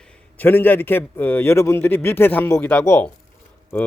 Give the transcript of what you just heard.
저는 이제 이렇게 여러분들이 밀폐 삽목이라고.